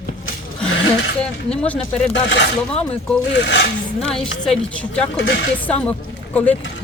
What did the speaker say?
Це не можна передати словами, коли знаєш це відчуття, коли ти сам, коли.